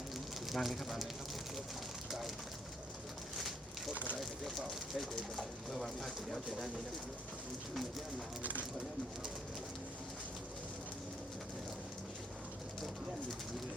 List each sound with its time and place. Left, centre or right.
0.5 s speech: centre
3.3 s a sound: centre
3.9 s speech: left
4.2 s speech: centre